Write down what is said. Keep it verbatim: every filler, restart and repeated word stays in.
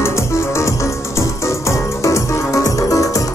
(no speech)